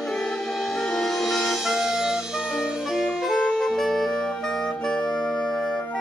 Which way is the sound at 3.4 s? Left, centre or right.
Centre.